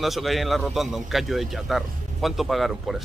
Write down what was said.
Eso que hay en la rotonda, un cacho de chatarra. ¿Cuánto pagaron por eso?